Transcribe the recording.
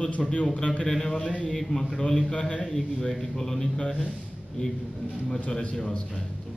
तो छोटी ओकरा के रहने वाले हैं, एक माकड़वाली का है, एक यूआईटी कॉलोनी का है, एक 84 आवास का है। तो।